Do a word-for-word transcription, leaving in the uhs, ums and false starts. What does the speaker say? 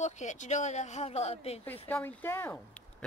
Look it, do you know they have like a big But it's going down.